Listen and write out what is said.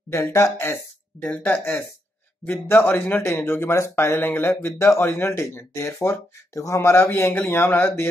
Delta S with the original tangent, जो कि हमारा स्पाइरल एंगल है, with the original tangent. Therefore देखो हमारा अभी एंगल यहाँ बना है,